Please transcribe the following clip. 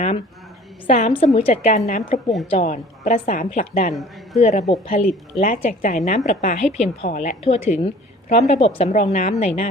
ำ 3. สมุยจัดการน้ำครบวงจร ประสานผลักดัน เพื่อระบบผลิตและแจกจ่ายน้ำประปาให้เพียงพอและทั่วถึง พร้อมระบบสำรองน้ำในหน้า